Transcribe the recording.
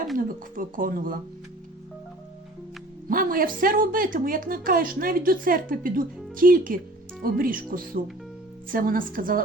Виконувала. Мамо, я все робитиму, як накажеш, навіть до церкви піду, тільки обріж косу. Це вона сказала.